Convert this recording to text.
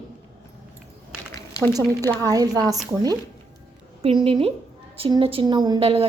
కొంచెం ఇట్లా ఆయిల్ రాసుకొని పిండిని చిన్న చిన్న ఉండలుగా.